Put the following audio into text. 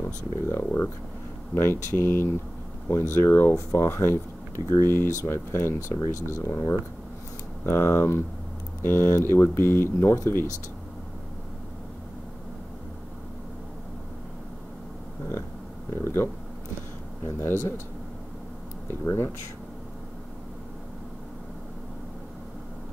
So maybe that'll work. 19.05 degrees. My pen, for some reason, doesn't want to work. And it would be north of east. There we go. And that is it. Thank you very much.